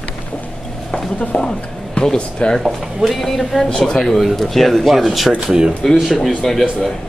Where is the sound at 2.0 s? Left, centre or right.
Centre.